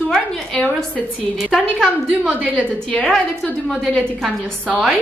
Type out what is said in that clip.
1 euro secili. Tani kam dy modele të tjera, edhe këto dy modelet i kam njësoj.